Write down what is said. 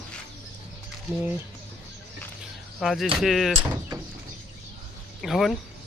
ને આજે છે હવન.